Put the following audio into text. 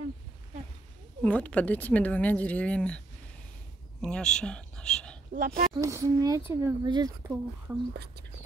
Вот под этими двумя деревьями няша наша. Лопата. Тебе будет плохо.